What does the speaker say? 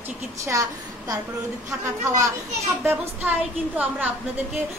চিকিৎসা, তারপরে ওদের থাকা খাওয়া সব ব্যবস্থায় কিন্তু আমরা আপনাদেরকে।